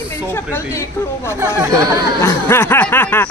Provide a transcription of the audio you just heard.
So pretty.